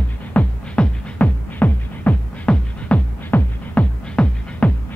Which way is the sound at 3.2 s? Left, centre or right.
Left.